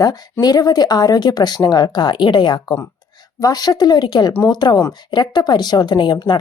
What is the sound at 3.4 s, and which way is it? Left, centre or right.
Speech, left.